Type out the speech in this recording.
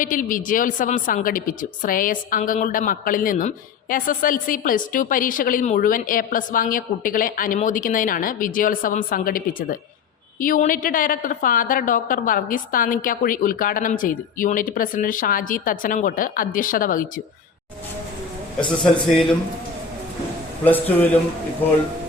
യൂണിറ്റിൽ വിജയോത്സവം സംഘടിപ്പിച്ചു. ശ്രേയസ് അംഗങ്ങളുടെ മക്കളിൽ നിന്നും SSLC, +2 പരീക്ഷകളിൽ മുഴുവൻ A+ വാങ്ങിയ കുട്ടികളെ അനുമോദിക്കുന്നതിനാണ് വിജയോത്സവം സംഘടിപ്പിച്ചത്. Unit director father doctor Varghese Thannikkakuzhi ഉദ്ഘാടനം ചെയ്തു. യൂണിറ്റ് പ്രസിഡന്റ് ഷാജി തച്ചനങ്കോട്ട് അധ്യക്ഷത വഹിച്ചു. എസ്എസ്എൽസിയിലും പ്ലസ് ടുവിലും ഇപ്പോൾ.